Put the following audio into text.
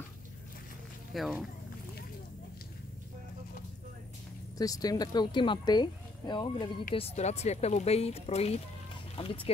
Jo. Teď stojím takhle u ty mapy, jo, kde vidíte, že se to dá celý takhle obejít, projít a vždycky.